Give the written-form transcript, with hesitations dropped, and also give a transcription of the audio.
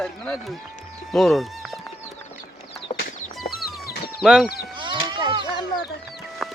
मोरून मग. काय चाललं आता?